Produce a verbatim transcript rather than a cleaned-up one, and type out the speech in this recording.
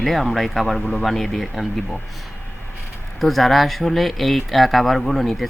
আমরা এই কাভারগুলো বানিয়ে দিয়ে দিব। তো যারা আসলে এই কাভারগুলো নিতে।